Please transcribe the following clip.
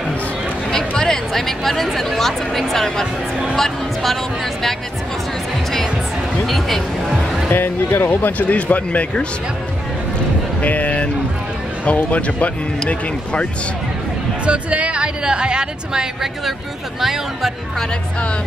Make buttons. I make buttons and lots of things out of buttons. Buttons, bottle openers, magnets, posters, keychains, anything. And you got a whole bunch of these button makers. Yep. And a whole bunch of button making parts. So today I added to my regular booth of my own button products.